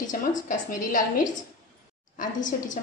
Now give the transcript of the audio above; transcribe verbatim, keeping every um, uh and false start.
चम्मच कश्मीरी लाल मिर्च, आधी छोटी चम्मच।